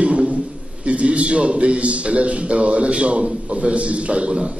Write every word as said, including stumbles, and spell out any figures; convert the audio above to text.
Is the issue of this election, uh, election offences tribunal.